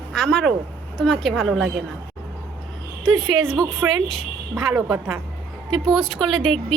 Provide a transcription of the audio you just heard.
আমারও তোমাকে ভালো লাগে না। তুই ফেসবুক ফ্রেন্ড, ভালো কথা, তুই পোস্ট করলে দেখবি।